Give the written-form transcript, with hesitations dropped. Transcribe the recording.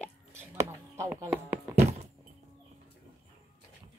Ano, tao ka lang.